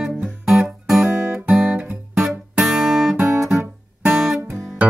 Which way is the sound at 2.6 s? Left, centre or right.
Centre.